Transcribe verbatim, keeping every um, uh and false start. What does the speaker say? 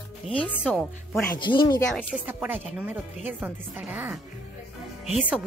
Eso, por allí, mire a ver si está por allá el número tres, ¿dónde estará? Eso.